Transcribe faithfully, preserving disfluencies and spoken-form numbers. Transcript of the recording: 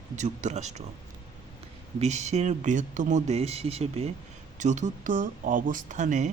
যুক্তরাষ্ট্র। বিশ্বের বৃহত্তম দেশ হিসেবে চতুর্থ অবস্থানে।